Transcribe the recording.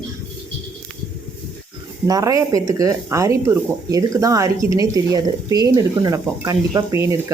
நிறைய பேர்த்துக்கு அரிப்பு இருக்கும். எதுக்கு தான் அரிக்குதுன்னே தெரியாது. பேன் இருக்குன்னு நினைப்போம். கண்டிப்பாக பேன்.